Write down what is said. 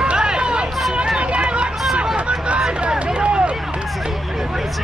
Superb passing. This is what you want to see.